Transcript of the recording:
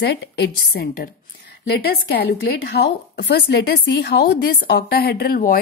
At edge center. Let us calculate how, first let us see how this octahedral void